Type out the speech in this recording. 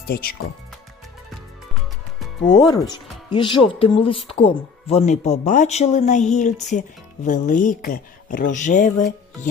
Листячко. Поруч із жовтим листком вони побачили на гільці велике рожеве.